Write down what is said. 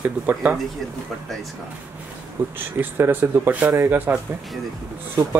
दुपट्टा। ये देखिए दुपट्टा इसका कुछ इस तरह से दुपट्टा रहेगा साथ में। ये देखिए दुपट्टा। सुपर।